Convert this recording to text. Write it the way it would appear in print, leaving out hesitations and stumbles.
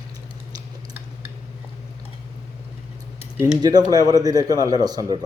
ഇഞ്ചിയുടെ ഫ്ലേവർ ഇതിലേക്ക് നല്ല രസമുണ്ട് കേട്ടോ.